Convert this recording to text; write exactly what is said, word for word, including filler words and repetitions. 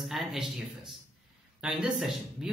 and H D F S. Now in this session, we